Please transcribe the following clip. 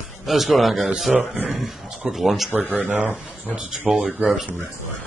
What's going on, guys? So, it's a quick lunch break right now. Went to Chipotle, grab some